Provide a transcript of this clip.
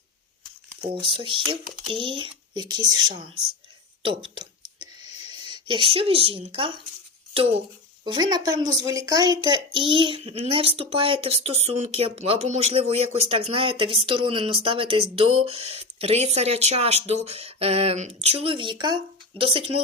Посохів і якийсь шанс. Тобто, якщо ви жінка, то ви, напевно, зволікаєте і не вступаєте в стосунки, або, можливо, якось так, знаєте, відсторонено ставитесь до рицаря чаш, до чоловіка, досить молодого.